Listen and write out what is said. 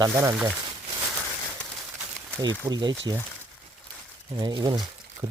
단단한데 여기 뿌리가 있지요. 예, 이거는.